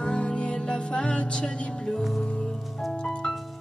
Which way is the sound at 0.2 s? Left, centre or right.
Left.